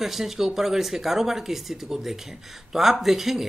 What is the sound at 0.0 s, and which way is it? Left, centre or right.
Speech, centre.